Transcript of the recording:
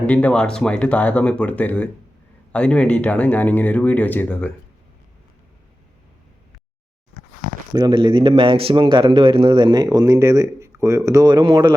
രണ്ടിന്റെ വാട്ട്സുമായിട്ട് താരതമ്യപ്പെടുത്തരുത്. അതിന് വേണ്ടിയിട്ടാണ് ഞാനിങ്ങനെ ഒരു വീഡിയോ ചെയ്തത്. ഇത് കണ്ടില്ലേ, ഇതിന്റെ മാക്സിമം കറണ്ട് വരുന്നത് തന്നെ ഒന്നിന്റേത്, ഇത് ഓരോ മോഡലാണ്.